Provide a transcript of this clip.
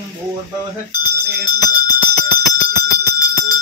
భూర్భువః.